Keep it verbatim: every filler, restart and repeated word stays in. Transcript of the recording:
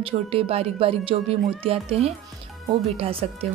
छोटे बारीक बारीक जो भी मोती आते हैं वो बिठा सकते हो।